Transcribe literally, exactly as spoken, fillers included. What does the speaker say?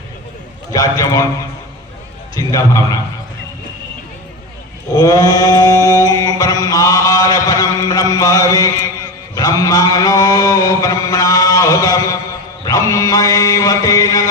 যার যেমন চিন্তা ভাবনা। ওম ব্রহ্মার্পণম ব্রহ্মহবিঃ ব্রহ্মণো ব্রহ্মণাহুতম ব্রহ্মৈব তেন।